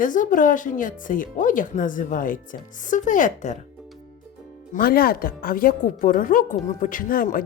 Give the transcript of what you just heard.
Зображення. Цей одяг називається светер. Малята, а в яку пору року ми починаємо